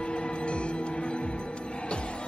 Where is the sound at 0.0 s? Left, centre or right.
Left.